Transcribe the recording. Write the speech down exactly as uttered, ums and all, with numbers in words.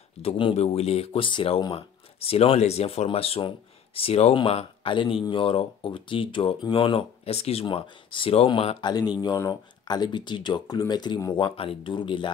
Dugu min bɛ wele ko Sirawoma. Selon les informations, Sirawoma ale ni Ɲɔrɔ, o bɛ t'i jɔ Ɲɔnɔ, excuse-moi, Sirawoma ale ni Ɲɔnɔ, ale bɛ t'i jɔ kilomɛtiri mugan ani duuru de la.